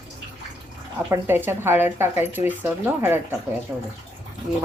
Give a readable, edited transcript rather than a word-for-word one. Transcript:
आपण त्याच्यात हळद टाकायची विसरलो, हळद टाकूया थोडी.